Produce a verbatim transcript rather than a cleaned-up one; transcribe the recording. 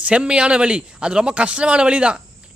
செம்மையான வழி. அது ரொம்ப கஷ்டமான வழி தான்.